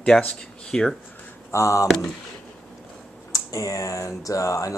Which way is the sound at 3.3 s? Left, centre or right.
Left.